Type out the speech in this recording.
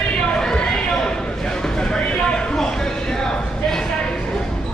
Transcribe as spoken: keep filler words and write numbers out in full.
Come on.